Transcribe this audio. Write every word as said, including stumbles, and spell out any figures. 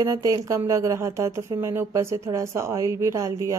ना तेल कम लग रहा था तो फिर मैंने ऊपर से थोड़ा सा ऑयल भी डाल दिया।